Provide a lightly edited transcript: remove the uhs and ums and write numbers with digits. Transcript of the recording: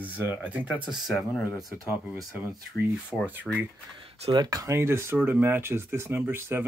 I think that's a 7, or that's the top of a 7, 3, 4, 3. So that kind of sort of matches this number, 7.